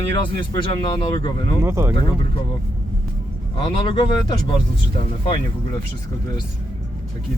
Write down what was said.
Ani razu nie spojrzałem na analogowe, no. No tak, no. Odruchowo. A analogowe też bardzo czytelne, fajnie w ogóle wszystko to jest. Taki